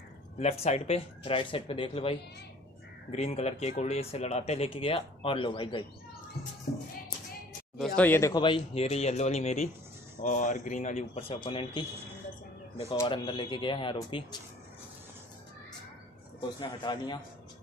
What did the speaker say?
Left side पे, right side पे देख लो भाई, ग्रीन कलर की एक उड़ी, इससे लड़ाते लेके गया और लो भाई गई। दोस्तों ये देखो भाई, ये रही येलो वाली मेरी और ग्रीन वाली ऊपर से ओपोनेंट की। देखो और अंदर लेके गया, यहाँ रोकी तो उसने हटा लिया।